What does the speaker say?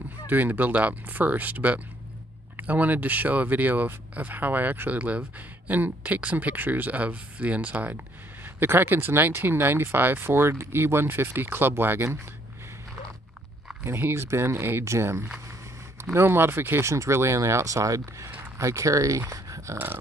Doing the build out first, but I wanted to show a video of how I actually live and take some pictures of the inside. The Kraken's a 1995 Ford E-150 Club Wagon, and he's been a gem. No modifications really on the outside. I carry